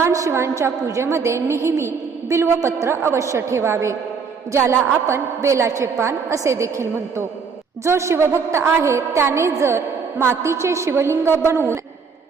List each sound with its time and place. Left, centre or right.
0.0 s a woman's voice: right
7.9 s a woman's voice: right